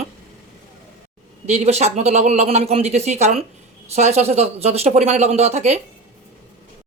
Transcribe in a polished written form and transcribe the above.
দিয়ে দিব স্বাদ মতো লবণ। লবণ আমি কম দিতেছি, কারণ সয়া সসে যথেষ্ট পরিমাণে লবণ দেওয়া থাকে।